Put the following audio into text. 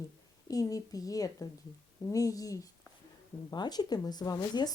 І не п'є тоді, не їсть. Бачите, ми з вами з'ясували.